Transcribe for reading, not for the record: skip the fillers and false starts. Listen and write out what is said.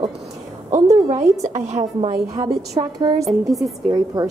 On the right, I have my habit trackers, and this is very personal.